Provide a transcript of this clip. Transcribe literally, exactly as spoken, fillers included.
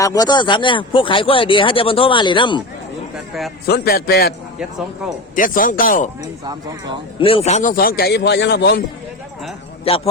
ากเบอร์โทรศัพท์เนี่ยผู้ขายกล้วยดีฮะจะบนโทรมาเลยน้ำ ศูนย์แปดแปด ศูนย์แปดแปด เจ็ดสองเก้า เจ็ดสองเก้า หนึ่งสามสองสอง หนึ่งสามสองสองใจอีพอยังครับผม ฮะ จาก